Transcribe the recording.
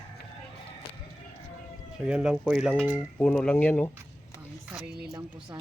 So yan lang po, ilang puno lang yan, oh. Pang sarili lang po sa.